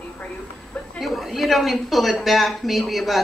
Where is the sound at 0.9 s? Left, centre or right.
Centre.